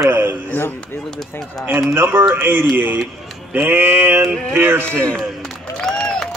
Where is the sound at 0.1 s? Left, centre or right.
Right.